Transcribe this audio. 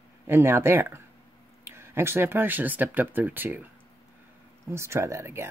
And now there. Actually, I probably should have stepped up through 2. Let's try that again.